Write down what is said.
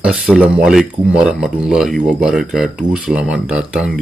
Assalamualaikum warahmatullahi wabarakatuh. Selamat datang di